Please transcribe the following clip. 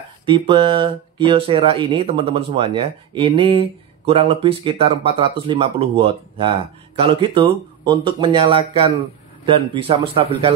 Tipe Kyocera ini teman-teman semuanya, ini kurang lebih sekitar 450 watt. Nah, kalau gitu untuk menyalakan dan bisa menstabilkan